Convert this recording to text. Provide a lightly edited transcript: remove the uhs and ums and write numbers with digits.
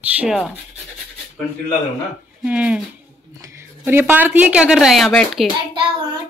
अच्छा। कंटिन्यू लग रहा हूँ ना। और ये पार्थ ये क्या कर रहा है यहाँ बैठ के?